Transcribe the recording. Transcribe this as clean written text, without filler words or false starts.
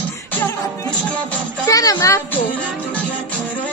शर्म आपको।